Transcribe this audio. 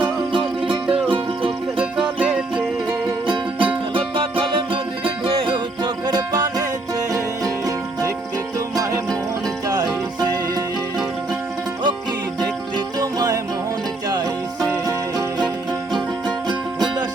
নদীর ঢেউ চোখের জলেতে, উতল পাতাল নদীর ঢেউ চোখের পানেতে, দেখতে তোমায় মন চাইছে, ও কি দেখতে তোমায় মন চাইছে। উদাস।